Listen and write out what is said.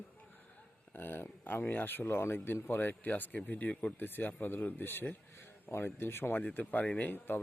আমি আসলে অনেকদিন পরে একটি আজকে ভিডিও করতেছি আপনাদের উদ্দেশ্যে। অনেকদিন সময় দিতে পারিনি, তবে।